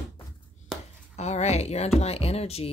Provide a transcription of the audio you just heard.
All right, your underlying energy.